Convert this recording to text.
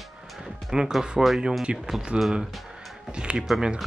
Nunca foi um tipo de equipamento que